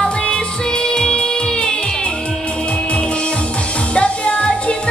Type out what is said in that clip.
Залишив. Добрі очі.